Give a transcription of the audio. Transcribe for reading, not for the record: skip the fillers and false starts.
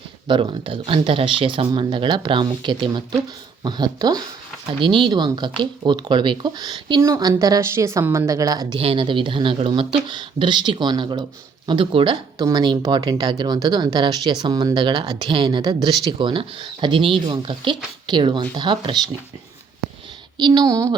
ಬರುವಂಥದ್ದು. ಅಂತಾರಾಷ್ಟ್ರೀಯ ಸಂಬಂಧಗಳ ಪ್ರಾಮುಖ್ಯತೆ ಮತ್ತು ಮಹತ್ವ 15 ಅಂಕಕ್ಕೆ ಓದ್ಕೊಳ್ಬೇಕು. ಇನ್ನು ಅಂತಾರಾಷ್ಟ್ರೀಯ ಸಂಬಂಧಗಳ ಅಧ್ಯಯನದ ವಿಧಾನಗಳು ಮತ್ತು ದೃಷ್ಟಿಕೋನಗಳು, ಅದು ಕೂಡ ತುಂಬಾ ಇಂಪಾರ್ಟೆಂಟ್ ಆಗಿರುವಂಥದ್ದು. ಅಂತಾರಾಷ್ಟ್ರೀಯ ಸಂಬಂಧಗಳ ಅಧ್ಯಯನದ ದೃಷ್ಟಿಕೋನ 15 ಅಂಕಕ್ಕೆ ಕೇಳುವಂತಹ ಪ್ರಶ್ನೆ. ಇನ್ನು.